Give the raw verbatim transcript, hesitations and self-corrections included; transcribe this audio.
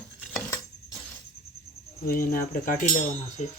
હવે એને આપણે કાઢી લેવાના છે.